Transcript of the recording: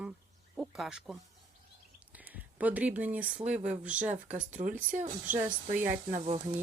У кашку. Подрібнені сливи вже в каструльці, вже стоять на вогні.